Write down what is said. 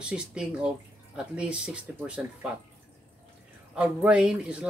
Consisting of at least 60% fat. Our brain is